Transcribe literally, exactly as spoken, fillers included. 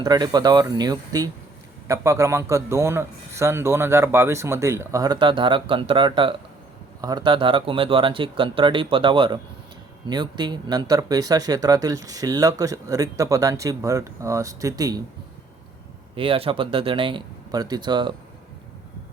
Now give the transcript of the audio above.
कंत्राटी पदावर नियुक्ती. टप्पा क्रमांक दोन, सन दोन हजार बावीसमधील अर्हताधारक कंत्राट अर्हताधारक उमेदवारांची कंत्राटी पदावर नियुक्ती. नंतर पेसा क्षेत्रातील शिल्लक रिक्त पदांची भर स्थिती. हे अशा पद्धतीने भरतीचं.